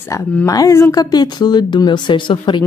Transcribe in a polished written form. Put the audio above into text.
A mais um capítulo do meu ser sofrendo.